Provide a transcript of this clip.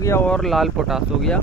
गया और लाल पोटास हो गया।